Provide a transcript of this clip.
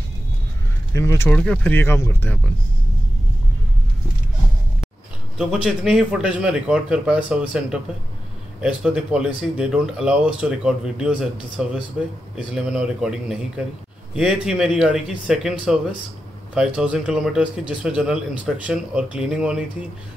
इनको छोड़ के फिर ये काम करते हैं अपन। तो कुछ इतनी ही फुटेज मैं रिकॉर्ड कर पाया सर्विस सेंटर पे। As per the policy they don't allow us to record videos at the service bay, इसलिए मैंने रिकॉर्डिंग नहीं करी। ये थी मेरी गाड़ी की second service 5000 kilometres की, जिसमें जनरल इंस्पेक्शन और क्लीनिंग होनी थी।